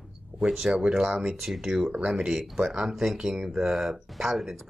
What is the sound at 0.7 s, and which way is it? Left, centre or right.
Speech, right.